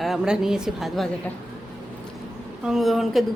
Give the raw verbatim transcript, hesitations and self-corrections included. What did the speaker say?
আর আমরা নিয়েছি ভাত ভাজাটা। আমি রোহনকে দু।